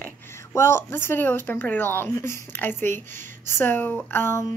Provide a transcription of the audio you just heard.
Well, this video has been pretty long, I see. So,